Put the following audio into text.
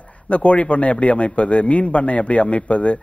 இந்த கோழி பண்ணை எப்படி அமைப்பது, மீன் பண்ணை எப்படி அமைப்பது.